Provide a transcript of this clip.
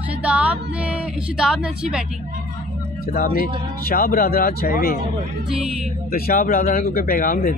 शादाब ने अच्छी बैटिंग की। शादाब ने, शाह बरादरान छाए हुए हैं। जी। तो शाह बरादरान को कोई पैगाम दे।